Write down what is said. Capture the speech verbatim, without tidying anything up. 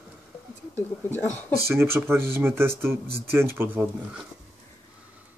Co tego podziało? Jeszcze nie przeprowadziliśmy testu zdjęć podwodnych.